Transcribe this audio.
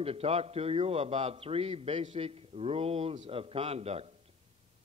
To talk to you about three basic rules of conduct.